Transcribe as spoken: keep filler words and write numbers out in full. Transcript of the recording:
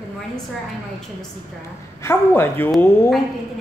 Good morning, sir. I'm Marichu Lusica. How are you? I'm.